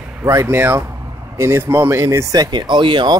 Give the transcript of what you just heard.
Right now, in this moment, in this second. Oh yeah,